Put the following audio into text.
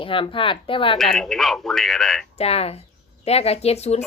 ห้ามพลาด แต่ว่ากัน แน่สิมาออกคู่นี้ก็ได้ จ้า แต่ก็